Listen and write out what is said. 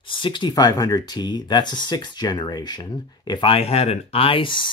6500T, that's a sixth generation. If I had an i7.